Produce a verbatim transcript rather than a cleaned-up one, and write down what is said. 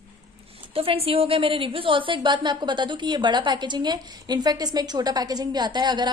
तो फ्रेंड्स ये हो गए मेरे रिव्यूज। ऑल्सो एक बात मैं आपको बता दूं कि ये बड़ा पैकेजिंग है, इनफैक्ट इसमें एक छोटा पैकेजिंग भी आता है। अगर।